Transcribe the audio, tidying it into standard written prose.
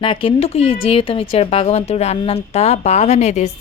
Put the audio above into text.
నాకెందుకు ఈ జీవితం ఇచ్చాడు భగవంతుడు అన్నంత బాధ అనేది.